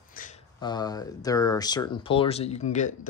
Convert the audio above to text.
There are certain pullers that you can get.